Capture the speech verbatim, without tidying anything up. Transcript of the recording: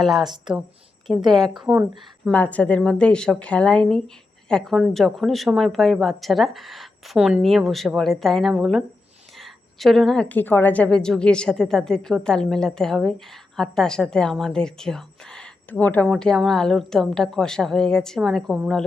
আসতো। কিন্তু এখন বাচ্চাদের মধ্যে এইসব খেলাই নেই। এখন যখনই সময় পায় বাচ্চারা ফোন নিয়ে বসে পড়ে, তাই না বলুন? চলুন আর কি করা যাবে, যুগের সাথে তাদেরকেও তাল মেলাতে হবে আর তার সাথে আমাদেরকেও। তো মোটামুটি আমার আলুর দমটা কষা হয়ে গেছে, মানে কুমড়ো আলু।